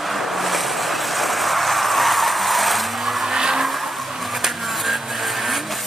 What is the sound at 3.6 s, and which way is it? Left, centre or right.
Vehicle, centre.